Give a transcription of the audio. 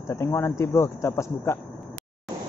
Kita tengok nanti bro, kita pas buka.